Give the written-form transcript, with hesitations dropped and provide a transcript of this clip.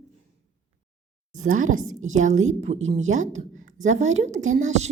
Зараз я липу і м'яту заварю для нашої.